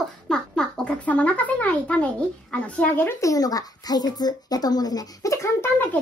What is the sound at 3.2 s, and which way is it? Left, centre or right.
A child's voice, left.